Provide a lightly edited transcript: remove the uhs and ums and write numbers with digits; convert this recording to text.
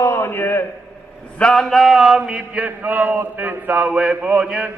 Za nami piechoty całe wonie.